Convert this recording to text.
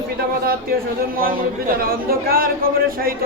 পিতামাতা, আত্মীয় স্বজন, ময় মুরব্বী যারা অন্ধকার কবরে শায়িত।